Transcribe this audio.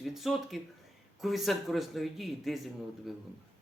Відсотків коефіцієнт корисної дії дизельного двигуна.